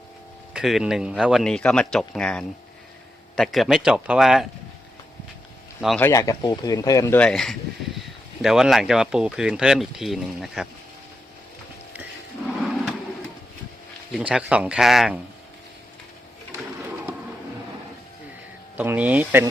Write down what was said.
คืนหนึ่งแล้ววันนี้ก็มาจบงาน แต่เกือบไม่จบเพราะว่า น้องเขาอยากจะปูพื้นเพิ่มด้วย เดี๋ยววันหลังจะมาปูพื้นเพิ่มอีกทีหนึ่งนะครับ ลิ้นชักสองข้าง ตรงนี้เป็น